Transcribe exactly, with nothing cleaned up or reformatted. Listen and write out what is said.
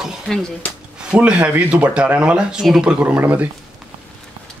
हाँ जी। Full heavy दुपट्टा रहने वाला है। सूट ऊपर करो मैडम।